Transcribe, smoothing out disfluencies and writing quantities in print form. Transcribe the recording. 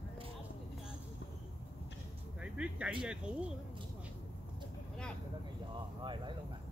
Chạy biết chạy về thủ rồi đó. Cái đó ngay giò rồi lấy luôn nè.